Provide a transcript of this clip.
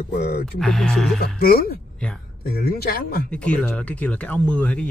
Trung tâm quân sự rất là lớn. Thì lính tráng mà. Cái kia là cái áo mưa hay cái gì?